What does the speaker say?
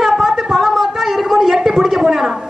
பார்த்து பழமாத்தான் இருக்குமோன்னு எட்டி பிடிக்க போனேன்.